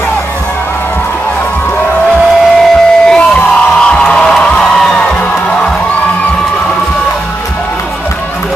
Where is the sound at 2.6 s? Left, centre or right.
Centre.